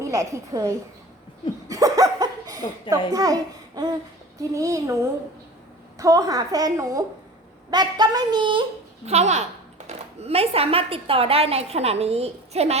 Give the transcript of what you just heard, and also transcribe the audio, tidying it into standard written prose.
นี่แหละที่เคย ตกใจ ตกใจ เออ ทีนี้หนูโทรหาแฟนหนู แบตก็ไม่มีเขาอ่ะ ไม่สามารถติดต่อได้ในขณะนี้ใช่ไหม